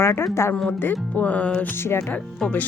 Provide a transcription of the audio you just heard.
বড়াটা তার মধ্যে শিরাটা প্রবেশ।